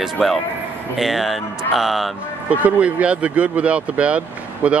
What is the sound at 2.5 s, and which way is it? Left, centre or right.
Speech, right.